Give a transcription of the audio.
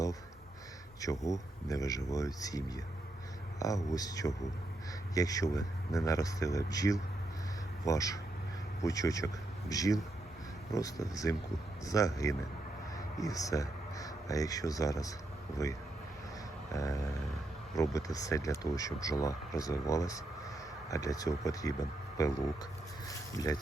Чого не виживають сім'ї? А ось чого. Якщо ви не наростили бджіл, ваш пучочок бджіл просто взимку загине. І все. А якщо зараз ви робите все для того, щоб бджола розвивалась, а для цього потрібен пилок, для